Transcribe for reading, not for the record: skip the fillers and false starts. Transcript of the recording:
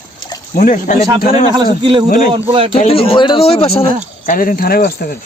মনে কালে দিন থানায় সাবধানে না খালা কিলে হুদো অন পোলা। তুই ওইটা ওই পাশে। কালে দিন থানায় ব্যবস্থা কর।